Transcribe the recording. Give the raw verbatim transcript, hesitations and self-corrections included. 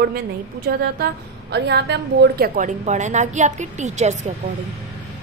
में नहीं पूछा जाता और यहाँ पे हम बोर्ड के अकॉर्डिंग पढ़े हैं, ना कि आपके टीचर्स के अकॉर्डिंग।